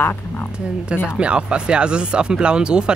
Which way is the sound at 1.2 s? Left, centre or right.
Right.